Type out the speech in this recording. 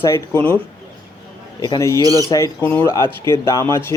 Side conure, এখানে yellow side conure আজকে দাম আছে।